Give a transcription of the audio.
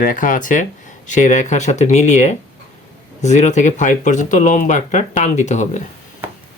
রেখা আছে সেই রেখার সাথে মিলিয়ে 0 থেকে 5 পর্যন্ত লম্বা একটা টান দিতে হবে।